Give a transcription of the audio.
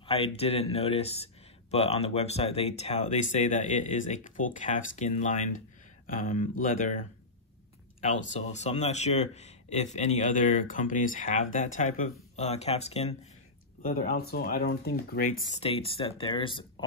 I didn't notice, but on the website they say that it is a full calfskin lined leather outsole. So I'm not sure if any other companies have that type of calfskin leather outsole. I don't think Greats states that theirs